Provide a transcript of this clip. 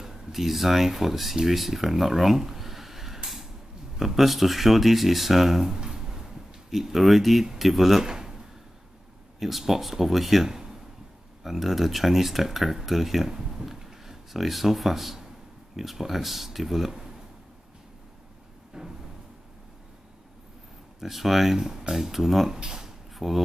Design for the series, if I'm not wrong. Purpose to show this is it already developed milk spots over here under the Chinese type character here. So it's so fast, milk spot has developed. That's why I do not follow.